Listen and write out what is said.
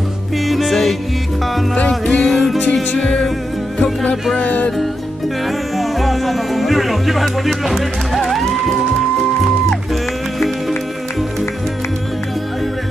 Say thank you, teacher, coconut bread. New York, give a hand for New York.